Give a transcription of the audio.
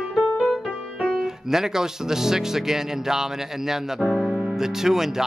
And then it goes to the 6 again in dominant, and then the 2 in